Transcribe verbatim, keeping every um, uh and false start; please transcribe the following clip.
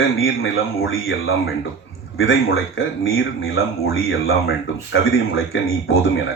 நீர், நிலம், ஒளி எல்லாம் வேண்டும். விதை முளைக்க நீர், நிலம், ஒளி எல்லாம் வேண்டும். கவிதை முளைக்க நீ போதும் எனக்கு.